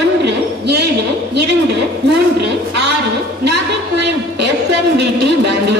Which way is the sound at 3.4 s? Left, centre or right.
Right.